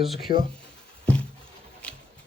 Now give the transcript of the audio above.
Gözüküyor.